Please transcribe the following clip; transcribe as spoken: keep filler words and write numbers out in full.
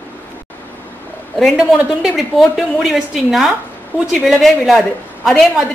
ரெண்டு மூணு துண்டு இப்படி போட்டு மூடி வச்சிட்டிங்கன்னா பூச்சி விழவே விழாது. அதே மாதிரி.